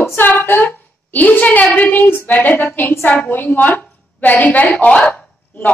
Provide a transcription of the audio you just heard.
Looks after each and everything, whether the things are going on very well or not.